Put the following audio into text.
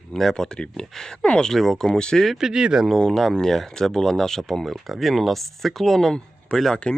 не потрібні. Ну, можливо, комусь і підійде, але нам ні. Це була наша помилка. Він у нас з циклоном, пиляки.